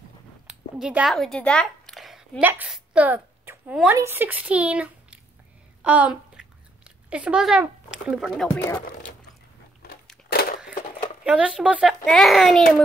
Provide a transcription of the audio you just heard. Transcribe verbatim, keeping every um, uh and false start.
Did that, we did that. Next, the twenty sixteen. Um, it's supposed to have, let me bring it over here. Now, this is supposed to, eh, I need to move.